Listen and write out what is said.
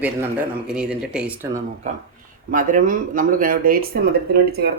വരുന്നുണ്ട്. നമുക്കിനി ഇതിന്റെ ടേസ്റ്റ് ഒന്ന് നോക്കാം. മധുരം നമ്മൾ ഡേറ്റ്സ് മധുരത്തിന് വേണ്ടി ചേർത്ത്.